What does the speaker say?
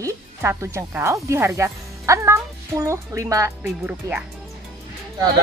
Satu jengkal di harga Rp65.000. Ada.